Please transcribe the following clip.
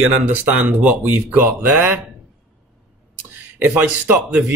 And understand what we've got there. If I stop the view,